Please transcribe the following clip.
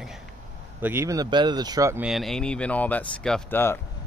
Look, even the bed of the truck, man, ain't even all that scuffed up.